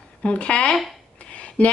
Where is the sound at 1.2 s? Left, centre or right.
Left.